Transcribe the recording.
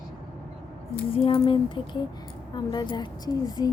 Xiamen থেকে আমরা যাচ্ছি।